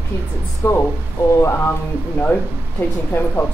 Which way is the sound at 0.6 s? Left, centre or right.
Left.